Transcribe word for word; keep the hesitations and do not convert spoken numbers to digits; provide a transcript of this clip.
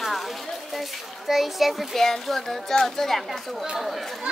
这这一些是别人做的，只有这两个是我做的。